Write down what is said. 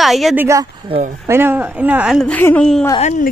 Kaya, diga. Oo. Ano tayo nung ano,